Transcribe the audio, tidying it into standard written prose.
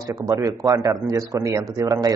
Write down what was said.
యొక్క బరువు ఎక్కువ అంటే అర్థం చేసుకోండి ఎంత తీవ్రంగా.